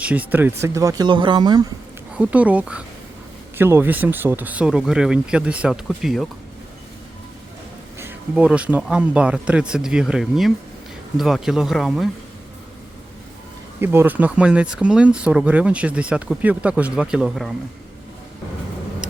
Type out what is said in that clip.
6,32 кілограми. Хуторок кіло 840 гривень 50 копійок. Борошно Амбар 32 гривні 2 кілограми. І борошно Хмельницький млин 40 гривень 60 копійок, також 2 кілограми.